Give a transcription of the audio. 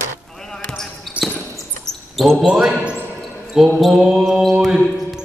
Boboy. Boboy.